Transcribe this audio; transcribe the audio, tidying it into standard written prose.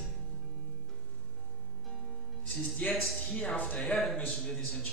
Es ist jetzt hier auf der Erde, müssen wir diese Entscheidung.